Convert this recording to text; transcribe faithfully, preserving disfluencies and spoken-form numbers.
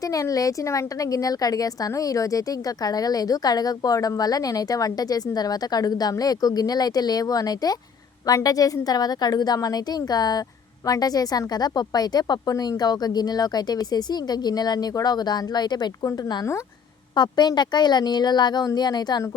నేను లేచిన వెంటనే గిన్నెలు కడిగేస్తాను. ఈ రోజైతే ఇంకా కడగలేదు. కడగకపోవడం వల్ల నేనైతే వంట చేసిన తర్వాత కడుగుదాంలే, ఎక్కువ గిన్నెలు అయితే లేవు అని అయితే వంట చేసిన తర్వాత కడుగుదామని అయితే ఇంకా వంట చేశాను కదా పప్పు అయితే. పప్పును ఇంకా ఒక గిన్నెలోకి అయితే వేసేసి ఇంకా గిన్నెలన్నీ కూడా ఒక దాంట్లో అయితే పెట్టుకుంటున్నాను. పప్పు ఏంటక్క ఇలా నీళ్ళలాగా ఉంది అని అయితే అనుకు.